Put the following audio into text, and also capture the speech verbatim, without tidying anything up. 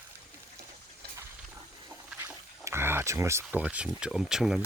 아, 정말 습도가 진짜 엄청납니다.